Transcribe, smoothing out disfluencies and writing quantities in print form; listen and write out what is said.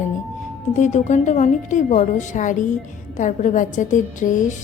কিন্তু এই দোকানটা অনেকটাই বড়, শাড়ি, তারপরে বাচ্চাদের ড্রেস।